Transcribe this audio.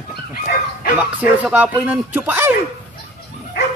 Maksil so kapoy nen tsupaen.